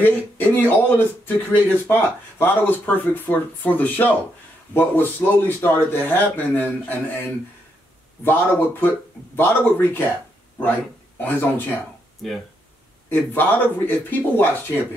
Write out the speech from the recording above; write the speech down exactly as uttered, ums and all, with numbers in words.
Any all of this to create his spot. Vada was perfect for, for the show. But what slowly started to happen, and, and, and Vada would put Vada would recap, right, on his own channel. Yeah. If Vada, if people watch Champion.